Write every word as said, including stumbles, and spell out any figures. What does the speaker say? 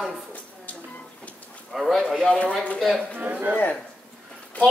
Mindful. All right, are y'all all right with that? Amen. Paul.